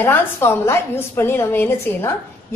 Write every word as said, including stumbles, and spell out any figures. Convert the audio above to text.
Heron's formula use பண்ணி நம்ம என்ன செய்யலாம்?